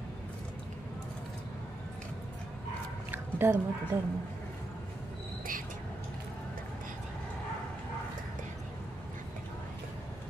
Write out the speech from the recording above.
डर मत, डर मत।